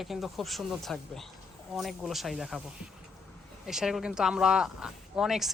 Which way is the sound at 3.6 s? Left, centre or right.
Centre.